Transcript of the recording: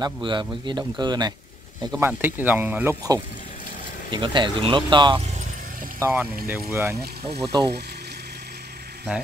Lắp vừa với cái động cơ này. Nếu các bạn thích dòng lốp khủng thì có thể dùng lốp to. Lốp to thì đều vừa nhé, lốp ô tô. Đấy.